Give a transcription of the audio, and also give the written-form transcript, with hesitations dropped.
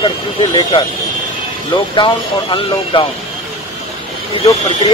Curfew से लेकर lockdown और अनलॉकडाउन की जो प्रक्रिया।